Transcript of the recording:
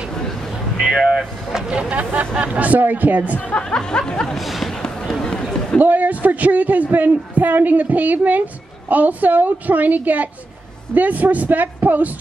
Yes. Sorry, kids. Lawyers for Truth has been pounding the pavement, also trying to get this respect poster.